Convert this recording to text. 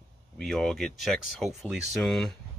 We all get checks hopefully soon.